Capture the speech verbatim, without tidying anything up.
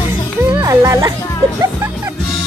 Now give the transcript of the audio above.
Alala.